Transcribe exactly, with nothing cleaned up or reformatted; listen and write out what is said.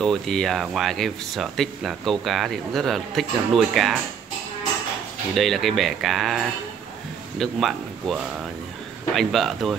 Tôi thì à, ngoài cái sở thích là câu cá thì cũng rất là thích là nuôi cá. Thì đây là cái bể cá nước mặn của anh vợ tôi.